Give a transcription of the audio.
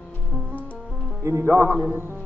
In darkness.